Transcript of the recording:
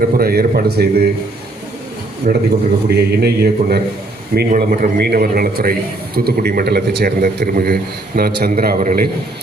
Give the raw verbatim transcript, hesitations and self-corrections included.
சிறப்புற ஏற்பாடு செய்து நடத்தி கொண்டிருக்கக்கூடிய இணை இயக்குனர், மீன்வளம் மற்றும் மீனவர் நலத்துறை, தூத்துக்குடி மண்டலத்தைச் சேர்ந்த திருமிகு நா. சந்திரா அவர்களே.